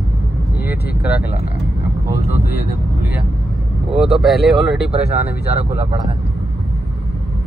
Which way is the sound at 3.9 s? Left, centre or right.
Centre.